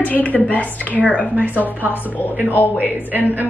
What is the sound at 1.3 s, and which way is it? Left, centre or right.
Speech, right.